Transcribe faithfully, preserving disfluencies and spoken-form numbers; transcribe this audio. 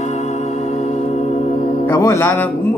Yabo lana.